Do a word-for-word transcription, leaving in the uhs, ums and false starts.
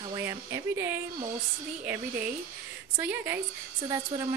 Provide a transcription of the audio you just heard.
How I am every day, mostly every day. So yeah, guys, so that's what I'm